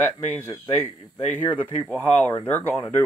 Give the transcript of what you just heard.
That means that they hear the people hollering, they're going to do